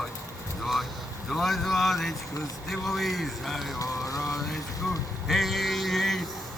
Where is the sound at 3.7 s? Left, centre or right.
Left.